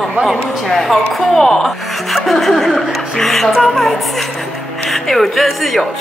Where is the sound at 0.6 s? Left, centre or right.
Centre.